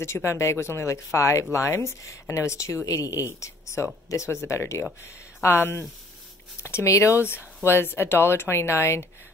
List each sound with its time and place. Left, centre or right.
0.0 s speech: left
7.6 s speech: left